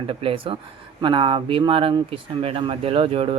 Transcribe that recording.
Place. మన భీమారం కిష్టంపేట మధ్యలో జోడు.